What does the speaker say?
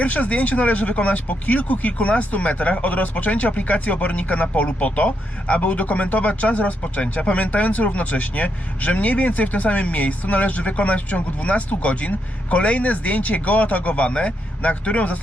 Pierwsze zdjęcie należy wykonać po kilku, kilkunastu metrach od rozpoczęcia aplikacji obornika na polu po to, aby udokumentować czas rozpoczęcia, pamiętając równocześnie, że mniej więcej w tym samym miejscu należy wykonać w ciągu 12 godzin kolejne zdjęcie geotagowane, na którym